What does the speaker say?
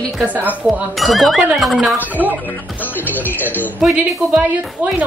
Ka sa ako ah. Kagwapa na lang nako. Uy, dili ko bayot. Uy,